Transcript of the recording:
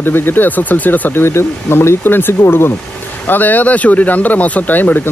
Certificate, SSLCയുടെ സർട്ടിഫിക്കറ്റും നമ്മൾ ഈക്വലൻസിക്ക് കൊടുക്കുന്നു. അത് ഏകദേശം ഒരു 2.5 മാസം ടൈം എടുക്കുന്ന.